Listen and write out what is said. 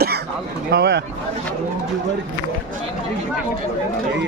हाँ।